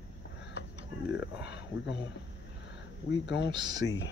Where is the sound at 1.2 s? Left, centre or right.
Left.